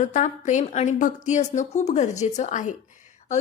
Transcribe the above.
प्रेम आणि भक्ती असणं खूप गरजेचं आहे.